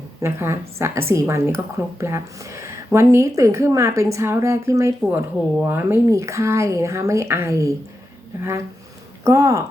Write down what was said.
นะคะ4 วันนี้ก็ครบแล้ว วันนี้ตื่นขึ้นมาเป็นเช้าแรกที่ไม่ปวดหัว ไม่มีไข้นะคะ ไม่ไอ นะคะ ก็